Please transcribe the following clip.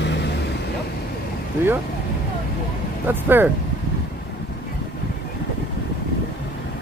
Yep. Do you? That's fair.